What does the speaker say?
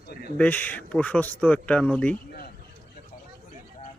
বেশ প্রশস্ত একটা নদী।